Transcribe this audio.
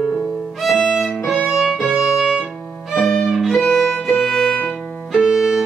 (no speech)